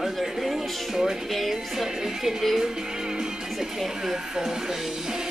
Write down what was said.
Are there any short games that we can do? Because it can't be a full thing.